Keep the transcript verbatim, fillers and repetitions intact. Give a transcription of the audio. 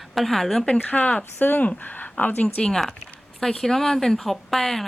ปัญหาเรื่องเป็นคราบ ซึ่งเอาจริง ๆอะทรายคิดว่ามันเป็นเพราะแป้ง